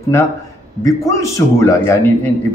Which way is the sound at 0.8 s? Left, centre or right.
Centre.